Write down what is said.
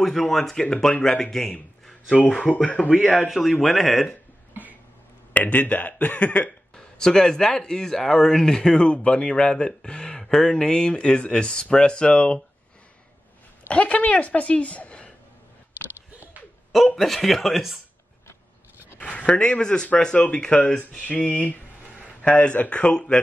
Always been wanting to get in the bunny rabbit game. So we actually went ahead and did that. So guys, that is our new bunny rabbit. Her name is Espresso. Hey, come here, Espressies. Oh, there she goes. Her name is Espresso because she has a coat that